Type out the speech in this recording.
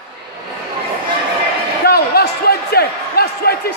Go, last 20, last 20.